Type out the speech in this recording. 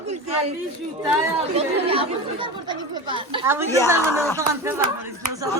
খালি সুতায়।